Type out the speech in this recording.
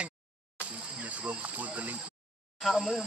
ញស្វងគួរតលីង ថាមើល។